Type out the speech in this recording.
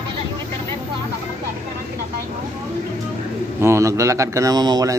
Wala yung internet ko, ha? Baka magsabi ka naman pinatay mo. Oh, naglalakad ka naman mawala.